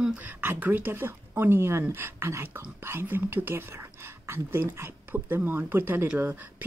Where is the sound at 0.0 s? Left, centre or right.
Centre.